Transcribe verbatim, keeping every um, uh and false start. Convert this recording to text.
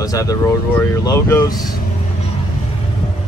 Those have the Road Warrior logos.